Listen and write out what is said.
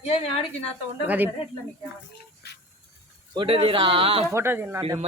ఏమి ఆడికి నాతో ఉండకూడదు ఎట్లా నీకేమన్నా? ఫోటో తీరా. ఫోటో తిన్నా.